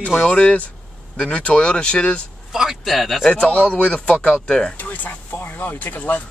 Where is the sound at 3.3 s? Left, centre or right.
Left.